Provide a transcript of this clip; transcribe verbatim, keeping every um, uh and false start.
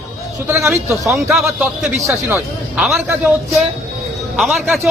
সুতরাং আমি তো সংখ্যা বা তথ্যে বিশ্বাসী নয়। আমার কাছে হচ্ছে আমার কাছে।